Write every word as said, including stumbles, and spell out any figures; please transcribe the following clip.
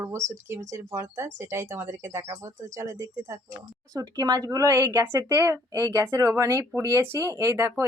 করবো শুটকি মাছের ভর্তা, সেটাই তোমাদেরকে দেখাবো। তো চলো দেখতে থাকো। শুটকি মাছগুলো এই গ্যাসেতে, এই গ্যাসের ওভেনেই পুড়িয়েছি। এই দেখো।